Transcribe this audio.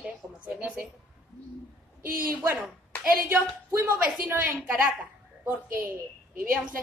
Como se dice. Y bueno, él y yo fuimos vecinos en Caracas, porque vivíamos en